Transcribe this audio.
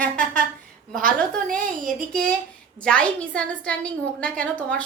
ভালো তো নেই। এদিকে যাই মিসআন্ডারস্ট্যান্ডিং হোক না কেন তোমার।